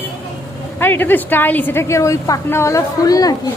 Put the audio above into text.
আর এটা তো স্টাইলিশ, এটা কি আর ওই পাকনাওয়ালা ফুল নাকি?